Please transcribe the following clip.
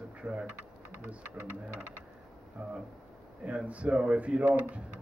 Subtract this from that. And so if you don't